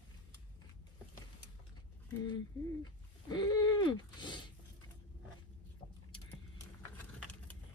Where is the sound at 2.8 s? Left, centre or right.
Centre.